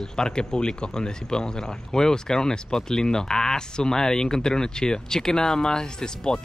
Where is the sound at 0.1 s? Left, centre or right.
Centre.